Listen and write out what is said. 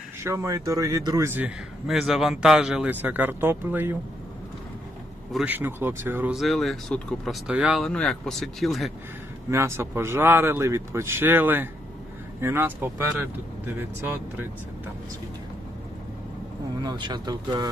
Що, мої дорогі друзі, ми завантажилися картоплею. Вручну хлопці грузили, сутку простояли, ну як посиділи, м'ясо пожарили, відпочили. І у нас попереду 930 там скільки. Ну, воно зараз до.